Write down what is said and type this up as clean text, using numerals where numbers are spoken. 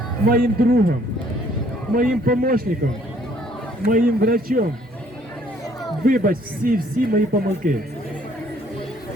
Моїм другом, моїм помощником, моїм врачом. Вибач всі-всі мої помилки.